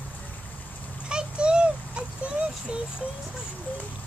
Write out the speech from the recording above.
I do, Cece.